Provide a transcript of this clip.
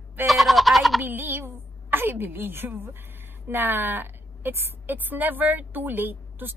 Pero I believe na it's never too late to